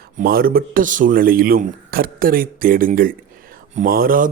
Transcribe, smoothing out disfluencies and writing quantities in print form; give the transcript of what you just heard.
மாறுபட்ட சூழ்நிலையிலும் கர்த்தரை தேடுங்கள். மாறாத.